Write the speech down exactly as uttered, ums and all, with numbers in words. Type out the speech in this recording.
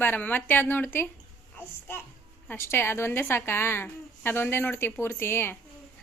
ಬಾರಮ್ಮ, ಮತ್ತೆ ಯಾವ್ದು ನೋಡ್ತಿ? ಅಷ್ಟೇ. ಅಷ್ಟೇ, ಅದೊಂದೇ ಸಾಕಾ? ಅದೊಂದೇ ನೋಡ್ತಿ ಪೂರ್ತಿ?